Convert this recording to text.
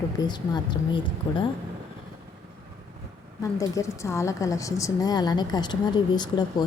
Rupees మాత్రమే. ఇది కూడా మన దగ్గర చాలా కలెక్షన్స్ ఉన్నాయి. అలానే కస్టమర్ రివ్యూస్ కూడా పోస్ట్.